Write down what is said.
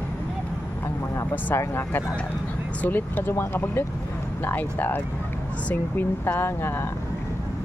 Ang mga basar nga kananan. Sulit pa mga kabagdak na ay tag 50 nga.